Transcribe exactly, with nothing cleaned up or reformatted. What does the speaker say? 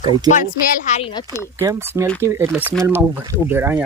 કઈ કેવું? પણ સ્મેલ હારી નથી. કેમ સ્મેલ કેવી? એટલે સ્મેલમાં ઉભે ઉભે અહીંયા.